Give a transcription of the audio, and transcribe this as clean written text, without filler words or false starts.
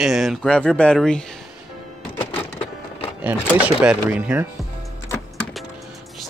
And grab your battery and place your battery in here. Just